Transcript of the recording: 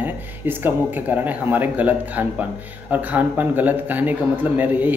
है। इसका मुख्य कारण है हमारे गलत खान पान। और खान पान गलत कहने का मतलब मेरा यही।